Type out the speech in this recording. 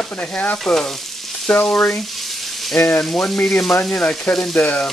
Cup and a half of celery and one medium onion I cut into